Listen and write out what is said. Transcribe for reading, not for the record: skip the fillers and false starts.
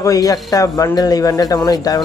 এই একটা বান্ডেল, এই বান্ডেলটা মনে হয় ডায়মন্ড।